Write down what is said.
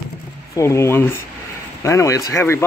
Foldable ones. Anyway, it's a heavy